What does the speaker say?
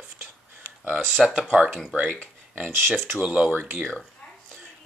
Set the parking brake and shift to a lower gear.